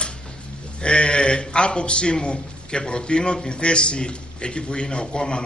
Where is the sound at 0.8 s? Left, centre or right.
Left.